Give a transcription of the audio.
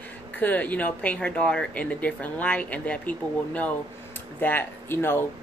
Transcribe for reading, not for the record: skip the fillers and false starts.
Could, you know, paint her daughter in a different light, and that people will know that, you know,